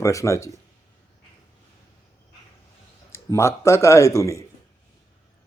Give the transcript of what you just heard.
प्रश्नाची. मागता काय तुम्ही?